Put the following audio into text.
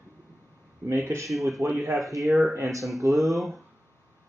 Make a shoe with what you have here and some glue.